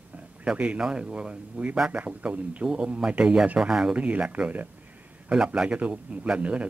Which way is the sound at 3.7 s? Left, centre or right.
Centre.